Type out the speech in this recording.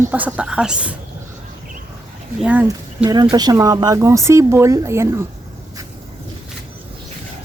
Pa sa taas. Ayan. Meron pa siya mga bagong sibol. Ayan oh.